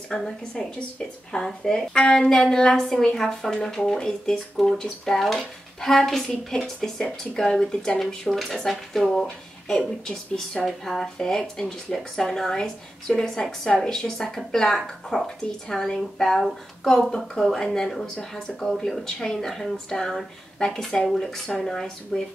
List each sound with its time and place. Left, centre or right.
0.1 s a woman's voice: centre
10.6 s a woman's voice: centre